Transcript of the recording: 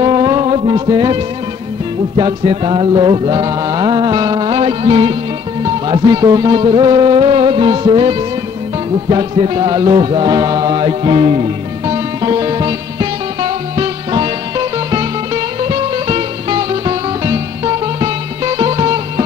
Μουτρόδησεψ που φτιάξε τα λογάκι, μαζί το μουτρόδησεψ που φτιάξε τα λογάκι.